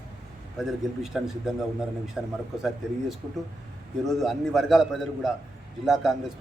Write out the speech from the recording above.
ప్రజలు గెలిపించడానికి సిద్ధంగా ఉన్నారనే విషయాన్ని మరొకసారి తెలియజేసుకుంటూ, ఈరోజు అన్ని వర్గాల ప్రజలు కూడా జిల్లా కాంగ్రెస్.